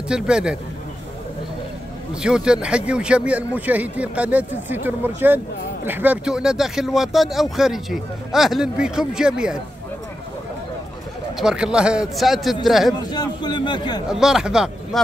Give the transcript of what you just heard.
البنان. مزيود نحييو جميع المشاهدين قناة الزيتون مرجان، الحباب تؤنا داخل الوطن أو خارجه، أهلا بكم جميعا. تبارك الله 9 الدراهم مرجان في كل مكان. مرحبا.